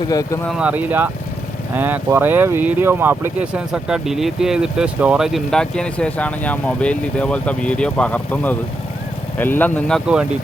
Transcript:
കേൾക്കുന്നതെന്ന് അറിയില്ല. കുറേ വീഡിയോയും ആപ്ലിക്കേഷൻസൊക്കെ ഡിലീറ്റ് ചെയ്തിട്ട് സ്റ്റോറേജ് ഉണ്ടാക്കിയതിന് ശേഷമാണ് ഞാൻ മൊബൈലിൽ ഇതേപോലത്തെ വീഡിയോ പകർത്തുന്നത്. എല്ലാം നിങ്ങൾക്ക് വേണ്ടിയിട്ട്.